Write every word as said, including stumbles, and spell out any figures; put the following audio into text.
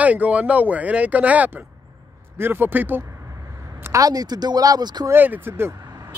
I ain't going nowhere. It ain't gonna happen. Beautiful people, I need to do what I was created to do.